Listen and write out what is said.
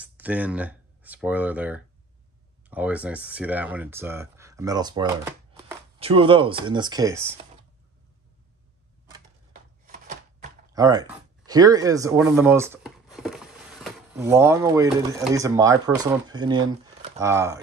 Thin spoiler there. Always nice to see that when it's a metal spoiler. Two of those in this case. All right, here is one of the most long-awaited, at least in my personal opinion,